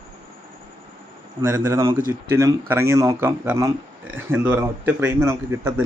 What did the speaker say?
അന്നേരം തന്നെ നമുക്ക് ചുറ്റിനും കറങ്ങി നോക്കാം. കാരണം എന്ത് പറയുക, ഒറ്റ ഫ്രെയിമിൽ നമുക്ക് കിട്ടത്തില്ല.